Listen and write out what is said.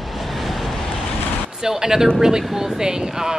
So another really cool thing